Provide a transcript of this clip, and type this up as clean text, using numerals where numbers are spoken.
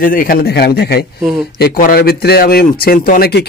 এখানে দেখেন, আমি দেখাই, এই করার ভিতরে আমি চেন তো অনেকে।